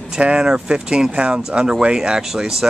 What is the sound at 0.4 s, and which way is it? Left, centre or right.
A man's voice, centre.